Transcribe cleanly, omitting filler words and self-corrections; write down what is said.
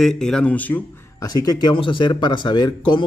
El anuncio. Así que, ¿qué vamos a hacer para saber cómo